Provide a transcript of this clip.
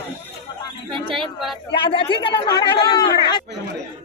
पंचायत बड़ा।